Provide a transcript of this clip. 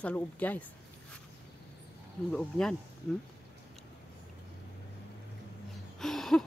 Sa loob, guys. Yung loob niyan.